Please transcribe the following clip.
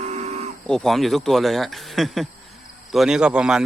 โอ้ผอมอยู่ทุกตัวเลยฮะ ตัวนี้ก็ประมาณ